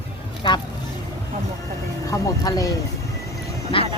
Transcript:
กับ ห่อหมกทะเล ห่อหมกทะเลนะ